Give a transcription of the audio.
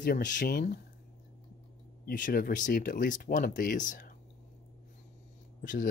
Your machine, you should have received at least one of these, which is a